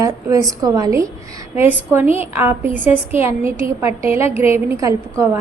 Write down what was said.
వేసుకోవాలి. వేసుకొని ఆ పీసెస్కి అన్నిటికీ పట్టేలా గ్రేవీని కలుపుకోవాలి.